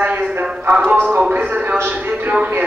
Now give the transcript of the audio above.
Заезда Орловского приза для лошадей 3 лет.